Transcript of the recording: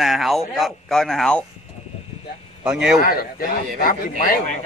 Nè Hậu, coi nè Hậu. Bao nhiêu? 8 triệu mấy.